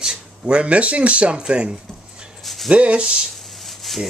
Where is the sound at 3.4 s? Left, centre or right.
Centre.